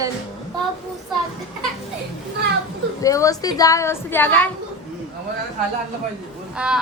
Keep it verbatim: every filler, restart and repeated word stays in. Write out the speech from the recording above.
बाबू. व्यवस्थित जा, व्यवस्थित या काय. आम्हाला खायला आणलं पाहिजे. हा.